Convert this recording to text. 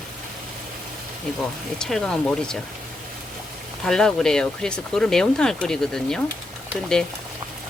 이거 이 철강은 머리죠. 달라고 그래요. 그래서 그거를 매운탕을 끓이거든요. 근데.